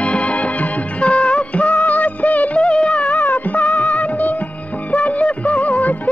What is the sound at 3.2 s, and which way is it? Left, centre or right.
Music of bollywood, left.